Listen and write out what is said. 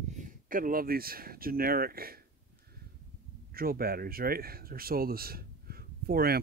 Gotta love these generic drill batteries, right? They're sold as 4 amp.